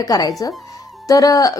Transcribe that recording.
करायचं. तर.